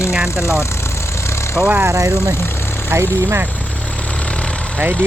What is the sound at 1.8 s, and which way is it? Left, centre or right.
Speech, right.